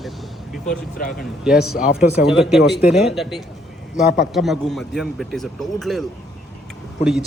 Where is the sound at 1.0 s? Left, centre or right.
Left.